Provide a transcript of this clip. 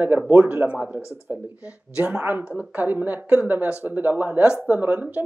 ነገር bold ለማድረግ ስትፈልግ ጀማዓን ጥንካሬ ምን ያክል እንደሚያስፈልግ አላህ ሊያስተምረንም።